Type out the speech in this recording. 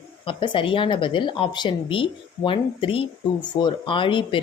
அப்போ சரியான பதில் ஆப்ஷன் பி 1324 ஆழி.